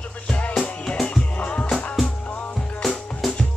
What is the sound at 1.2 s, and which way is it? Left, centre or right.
Music, left.